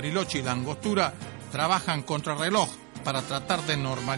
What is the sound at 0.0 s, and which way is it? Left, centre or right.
Speech, right.